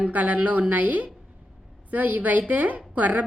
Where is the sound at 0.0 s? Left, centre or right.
Right.